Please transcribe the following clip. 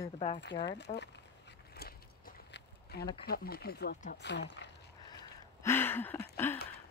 The backyard. Oh, and a cup my kids left outside.